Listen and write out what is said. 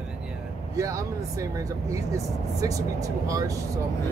Yeah. Yeah, I'm in the same range. 6 would be too harsh, so I'm gonna.